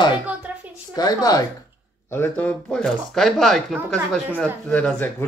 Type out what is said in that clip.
Tego trafiliśmy. Skybike. Ale to pojazd. Skybike, no pokazywaliśmy teraz, jak.